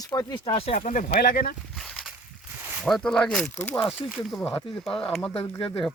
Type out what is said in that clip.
35টা আসে, আপনাদের ভয় লাগে না? ভয় তো লাগে, তবু আসি, কিন্তু হাতি আমাদেরকে দেখে।